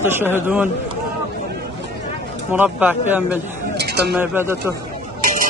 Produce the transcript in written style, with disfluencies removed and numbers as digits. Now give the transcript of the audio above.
تشاهدون مربع كامل تم إبادته.